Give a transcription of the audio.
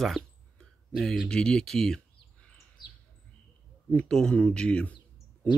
Né? Eu diria que em torno de 1